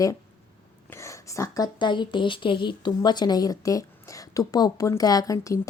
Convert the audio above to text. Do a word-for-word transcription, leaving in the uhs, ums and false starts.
ಸಖತ್ತಾಗಿ ಟೇಸ್ಟಿಯಾಗಿ ತುಂಬ ಚೆನ್ನಾಗಿರುತ್ತೆ. ತುಪ್ಪ ಉಪ್ಪಿನಕಾಯಿ ಹಾಕೊಂಡು ತಿಂತ.